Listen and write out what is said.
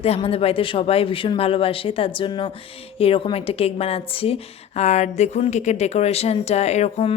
আমাদের বাড়িতে সবাই ভীষণ ভালোবাসে, তার জন্য এরকম একটা কেক বানাচ্ছি। আর দেখুন কেকের ডেকোরেশনটা এরকম।